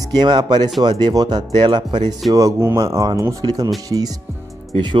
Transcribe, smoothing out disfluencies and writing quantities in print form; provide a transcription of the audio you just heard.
Esquema, apareceu AD, volta à tela, apareceu algum anúncio, clica no X, fechou?